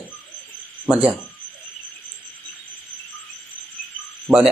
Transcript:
មិនចឹងបើអ្នក។